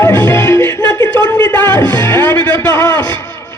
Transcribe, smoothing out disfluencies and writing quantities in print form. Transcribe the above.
নাকি চণ্ডীদাস? হ্যাঁ, আমি দেবদাস।